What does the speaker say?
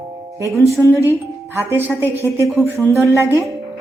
বেগুন সুন্দরী ভাতের সাথে খেতে খুব সুন্দর লাগে।